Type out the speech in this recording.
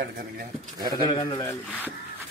ඇදලා ගන්න ලෑල්ල.